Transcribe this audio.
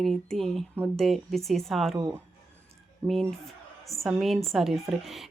ರೀತಿ ಮುದ್ದೆ, ಬಿಸಿ ಸಾರು, ಮೀನು ಸಾರು ಫ್ರೈ.